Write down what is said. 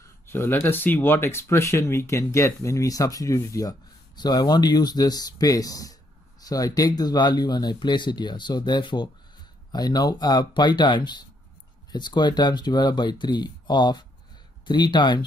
So let us see what expression we can get when we substitute it here. So I want to use this space. So I take this value and I place it here. So therefore, I now have pi times h square times divided by 3 of 3 times.